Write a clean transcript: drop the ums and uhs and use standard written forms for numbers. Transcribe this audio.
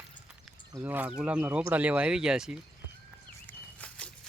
તો જો આ ગુલાબના રોપડા લેવા આવી ગયા છીએ.